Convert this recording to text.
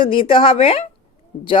দিতে হবে।